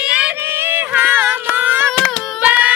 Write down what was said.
हम।